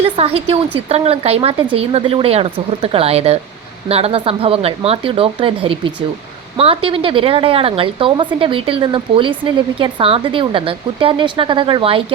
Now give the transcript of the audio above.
സാഹിത്യവും ചിത്രങ്ങളും കൈമാറ്റം ചെയ്യുന്നതിലൂടെയാണ് സുഹൃത്തുക്കളായത്. നടന്ന സംഭവങ്ങൾ മാത്യു ഡോക്ടറെ ധരിപ്പിച്ചു. മാത്യുവിന്റെ വിരലടയാളങ്ങൾ തോമസിന്റെ വീട്ടിൽ നിന്നും പോലീസിന് ലഭിക്കാൻ സാധ്യതയുണ്ടെന്ന് കുറ്റാന്വേഷണ കഥകൾ വായിക്കാൻ.